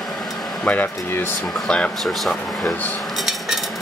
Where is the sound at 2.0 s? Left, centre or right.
Centre.